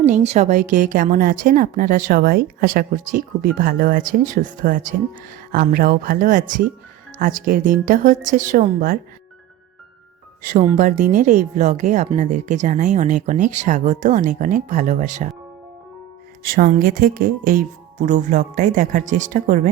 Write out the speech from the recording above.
Morning সবাইকে, কেমন আছেন আপনারা সবাই? আশা করছি খুবই ভালো আছেন, সুস্থ আছেন। আমরাও ভালো আছি। আজকের দিনটা হচ্ছে সোমবার। সোমবার দিনের এই ভ্লগে আপনাদেরকে জানাই অনেক অনেক স্বাগত, অনেক অনেক ভালোবাসা। সঙ্গে থেকে এই পুরো ভ্লগটাই দেখার চেষ্টা করবেন।